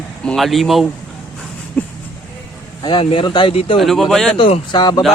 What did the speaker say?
Mga limaw. Ayan, meron tayo dito. Maganda Ano pa ba yan? To, sa baba.